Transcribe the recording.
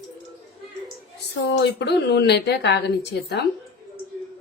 So ఇప్పుడు నూనె అయితే కాగనిచ్చేద్దాం.